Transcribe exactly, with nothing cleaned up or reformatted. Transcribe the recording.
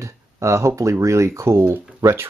Uh, hopefully really cool retro.